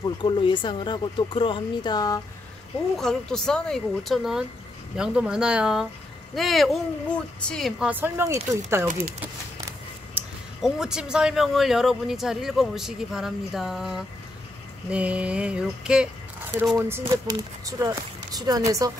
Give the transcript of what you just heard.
볼 걸로 예상을 하고 또 그러합니다. 오, 가격도 싸네. 이거 5,000원. 양도 많아요. 네, 옥무침. 아, 설명이 또 있다, 여기. 옥무침 설명을 여러분이 잘 읽어보시기 바랍니다. 네, 이렇게 새로운 신제품 출연해서.